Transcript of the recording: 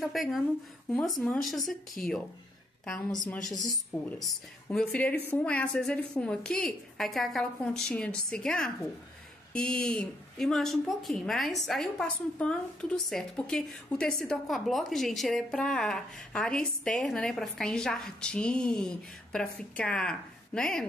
Tá pegando umas manchas aqui, ó. Tá? Umas manchas escuras. O meu filho, ele fuma, aí às vezes ele fuma aqui, aí cai aquela pontinha de cigarro e mancha um pouquinho. Mas aí eu passo um pano, tudo certo. Porque o tecido Aquablock, gente, ele é pra área externa, né? Pra ficar em jardim, pra ficar, né?